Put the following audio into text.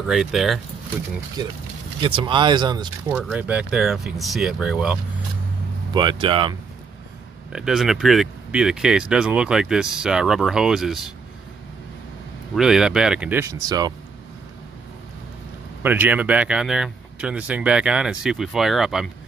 Right there. If we can get some eyes on this port right back there, if you can see it very well. But that doesn't appear to be the case. It doesn't look like this rubber hose is really that bad a condition. So I'm gonna jam it back on there, turn this thing back on, and see if we fire up. I'm